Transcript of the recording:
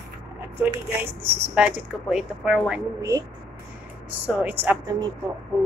Actually guys, this is budget ko po ito for one week. So, it's up to me po kung